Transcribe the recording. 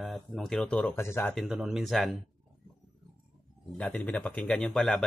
At nung tinuturo kasi sa atin to noon minsan, hindi natin pinapakinggan yun pala.